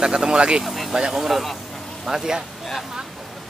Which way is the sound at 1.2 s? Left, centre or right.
Centre.